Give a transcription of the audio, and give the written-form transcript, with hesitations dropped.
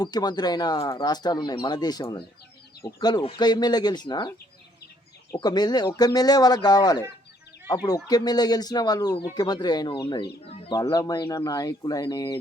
ముఖ్యమంత్రి అయిన రాష్ట్రాలు ఉన్నాయి మన దేశంలోనే. ఒక్క ఎమ్మెల్యే గెలిచినా ఒక్క ఎమ్మెల్యే వాళ్ళకి కావాలి. అప్పుడు ఒక్క ఎమ్మెల్యే గెలిచినా వాళ్ళు ముఖ్యమంత్రి అయిన ఉన్నది. బలమైన నాయకులైన.